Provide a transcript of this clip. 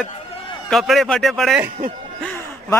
कपड़े फटे पड़े।